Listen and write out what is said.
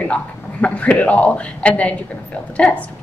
You're not going to remember it at all, and then you're going to fail the test.